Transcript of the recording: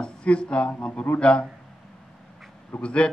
Sister Maburuda, ndugu zetu.